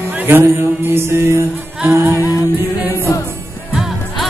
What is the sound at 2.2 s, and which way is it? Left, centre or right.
Music, left.